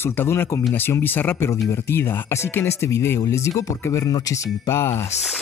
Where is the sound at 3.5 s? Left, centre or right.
Left.